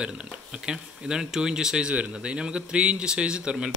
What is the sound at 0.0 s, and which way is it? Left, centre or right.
Speech, centre.